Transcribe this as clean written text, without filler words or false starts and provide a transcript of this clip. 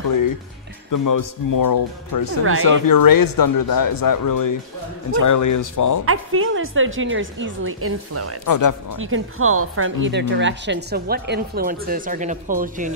The most moral person. Right. So if you're raised under that, is that really entirely his fault? I feel as though Junior is easily influenced. Oh, definitely. You can pull from either direction. So what influences are going to pull Junior?